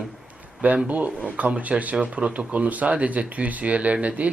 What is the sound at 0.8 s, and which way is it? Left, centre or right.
Speech, right.